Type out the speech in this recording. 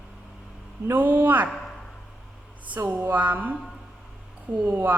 นวด สวม ขว